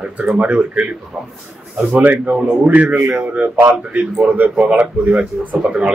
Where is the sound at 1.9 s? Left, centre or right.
Right.